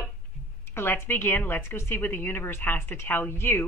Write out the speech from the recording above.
Let's begin. Let's go see what the universe has to tell you.